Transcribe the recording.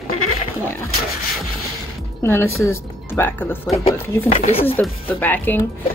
Yeah. And then this is the back of the photo book. As you can see, this is the backing.